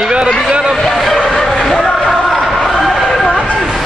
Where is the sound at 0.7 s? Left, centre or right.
Centre.